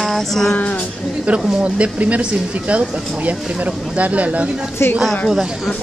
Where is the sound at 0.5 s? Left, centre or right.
Left.